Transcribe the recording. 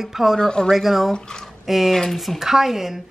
Powder, oregano, and some cayenne.